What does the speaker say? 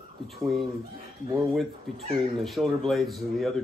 More width between the shoulder blades than the other.